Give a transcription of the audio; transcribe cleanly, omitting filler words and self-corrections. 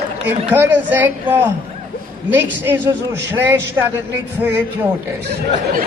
En Kölle säht mer, nix es esu schlääch, dat et nit för jet god es.